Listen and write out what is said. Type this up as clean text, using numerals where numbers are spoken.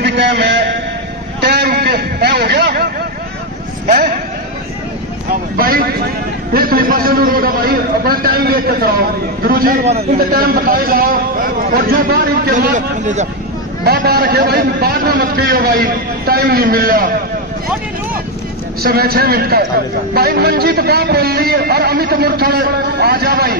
भी टाइम है, टाइम के है हो गया है भाई, ये थोड़ी पास रोड है भाई, अपना टाइम देख के कराओ गुरु जी, उनके टाइम बताए जाओ। और जो बाहर इनके बाप आ रखे भाई, बाद में मत कहियो भाई टाइम नहीं मिल रहा, समय 6 मिनट का। भाई मंजीत बाप बोली और अमित मुरथल आ जा भाई।